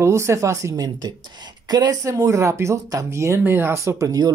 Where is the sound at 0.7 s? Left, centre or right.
Right.